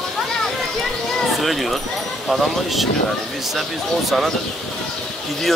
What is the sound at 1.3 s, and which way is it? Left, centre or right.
Speech, centre.